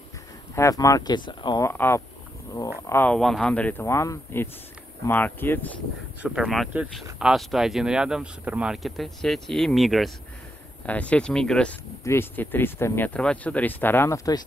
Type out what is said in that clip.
Have markets up A101, it's markets, supermarkets, A101 рядом, супермаркеты, сеть и Migros. Сеть Migros 200-300 метров отсюда, ресторанов, то есть.